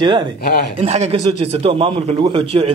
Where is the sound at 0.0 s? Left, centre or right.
Centre.